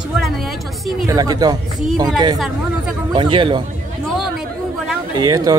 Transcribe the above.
Chibola me había hecho, sí, mira. ¿Se la quitó? ¿Con Sí, me la qué? desarmó, no sé cómo hizo. ¿Con hielo? No, me puso un volado. Y esto.